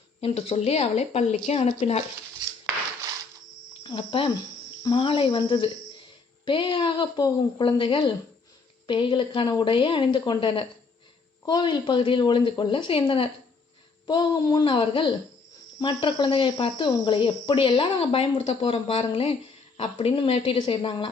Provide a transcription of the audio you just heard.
என்று சொல்லி அவளை பள்ளிக்கு அனுப்பினாள். அப்போ மாலை வந்தது. பேயாக போகும் குழந்தைகள் பேய்களுக்கான உடையை அணிந்து கொண்டனர். கோவில் பகுதியில் ஒளிந்து கொள்ள சேர்ந்தனர். போகும் முன் அவர்கள் மற்ற குழந்தைகளை பார்த்து, உங்களை எப்படியெல்லாம் நாங்கள் பயமுறுத்த போகிறோம் பாருங்களேன் அப்படின்னு மிரட்டிட்டு சேர்ந்தாங்களாம்.